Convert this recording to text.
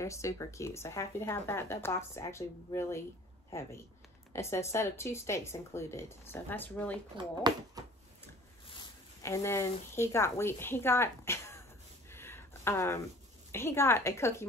They're super cute. So happy to have that. That box is actually really heavy. It says set of 2 steaks included. So that's really cool. And then he got a Cookie